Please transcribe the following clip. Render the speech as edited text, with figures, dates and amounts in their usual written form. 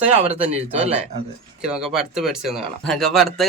അവിടെ തന്നെ ഇരുത്തും അല്ലേ? അതെ. ഓക്കേ, നമുക്കപ്പോ അടുത്ത ബേഡ്സ് ഒന്ന് കാണാം. നമുക്കപ്പോ അടുത്ത.